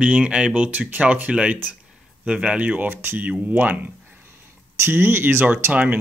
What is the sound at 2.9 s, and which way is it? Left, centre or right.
Speech, right.